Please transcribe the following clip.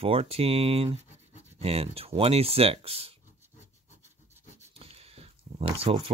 14, and 26. Let's hope for